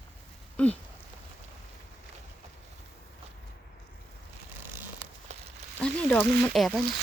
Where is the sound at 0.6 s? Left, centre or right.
Centre.